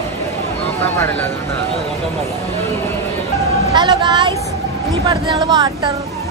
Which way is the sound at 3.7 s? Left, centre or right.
Centre.